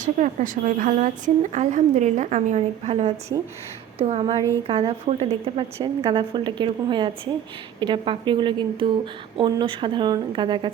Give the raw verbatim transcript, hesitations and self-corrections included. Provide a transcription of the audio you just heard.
আশা করি আপনারা সবাই ভালো আছেন। আলহামদুলিল্লাহ, আমি অনেক ভালো আছি। তো আমার এই গাঁদা ফুলটা দেখতে পাচ্ছেন, গাঁদা ফুলটা কীরকম হয়ে আছে। এটার পাপড়িগুলো কিন্তু অন্য সাধারণ গাঁদা গাছ।